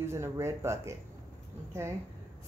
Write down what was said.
Using a red bucket, okay?